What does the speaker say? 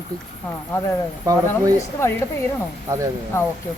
ആ, അതെ അതെ അതെ. അപ്പൊ അവിടെ പോയി. അതാണ് ഉദ്ദേശിച്ചത് വഴിയുടെ പേരാണോ? അതെ അതെ. ആ, ഓക്കെ.